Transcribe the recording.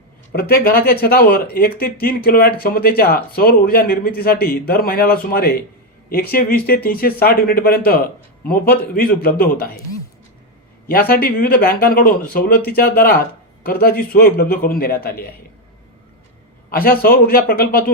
प्रत्येक घराच्या छतावर 1 ते 3 किलोवॅट क्षमतेच्या सौर ऊर्जा निर्मितीसाठी दर महिन्याला सुमारे 120 ते 360 युनिटपर्यंत मोफत वीज उपलब्ध होत आहे. यासाठी विविध बँकांकडून सवलतीच्या दरात कर्जाची सोय उपलब्ध करून देण्यात आली आहे. अशा सौर ऊर्जा प्रकल्पातून.